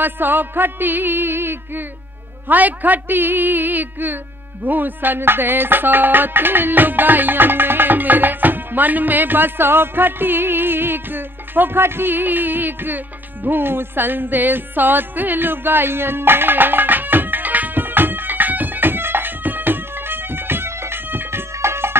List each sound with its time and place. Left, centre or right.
0.0 s music: right
2.4 s a woman's voice: right
4.6 s music: right